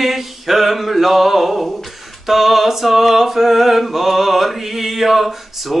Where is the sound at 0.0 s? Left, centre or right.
Centre.